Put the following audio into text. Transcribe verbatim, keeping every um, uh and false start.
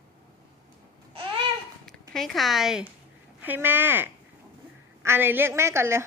ให้ใคร ให้แม่ อะไรเรียกแม่ก่อนเลย